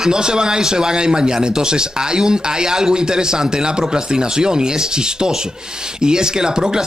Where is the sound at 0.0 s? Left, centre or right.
Centre.